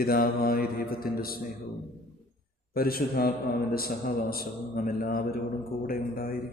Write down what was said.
പിതാവായ ദൈവത്തിന്റെ സ്നേഹവും പരിശുദ്ധാത്മാവിന്റെ സഹവാസവും നാം എല്ലാവരോടും കൂടെ ഉണ്ടായിരിക്കും.